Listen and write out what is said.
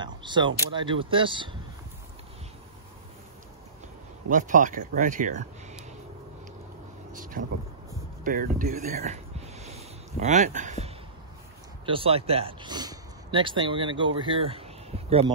So what I do with this, left pocket right here. It's kind of a bear to do there. All right, just like that. Next thing, we're gonna go over here, grab my